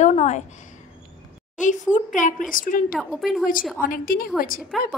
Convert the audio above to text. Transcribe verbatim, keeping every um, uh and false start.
নয়। এই food track রেস্টুরেন্টটা ওপেন হয়েছে অনেক দিনই হয়েছে, প্রায়।